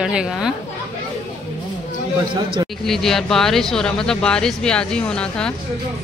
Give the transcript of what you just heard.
चढ़ेगा। देख लीजिए यार बारिश हो रहा, मतलब बारिश भी आज ही होना था।